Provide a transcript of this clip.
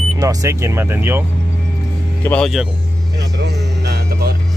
No sé quién me atendió. ¿Qué pasó, Chico? Bueno, pero una tapadora.